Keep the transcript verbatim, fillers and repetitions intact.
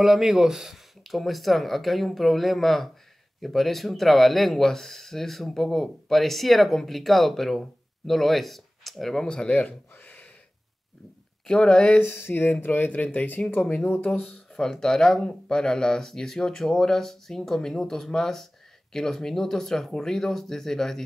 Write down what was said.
Hola amigos, ¿cómo están? Acá hay un problema que parece un trabalenguas, es un poco, pareciera complicado, pero no lo es. A ver, vamos a leerlo. ¿Qué hora es si dentro de treinta y cinco minutos faltarán para las dieciocho horas cinco minutos más que los minutos transcurridos desde las